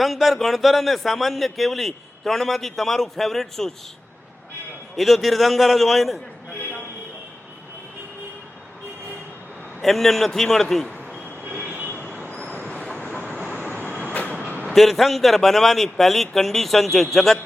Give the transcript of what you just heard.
તીર્થંકર, ગણધર અને સામાન્ય કેવલી ત્રણમાંથી તમારું ફેવરેટ શું છે? એ તો તીર્થંકર જ હોય ને, એમને એમ નથી મળતી. તીર્થંકર બનવાની પહેલી કન્ડિશન છે જગત.